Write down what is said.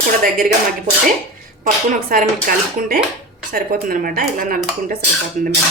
కూడా దగ్గరగా మగ్గిపోతే పప్పును ఒకసారి మీకు కలుపుకుంటే సరిపోతుంది అనమాట. ఇలా నలుపుకుంటే సరిపోతుంది.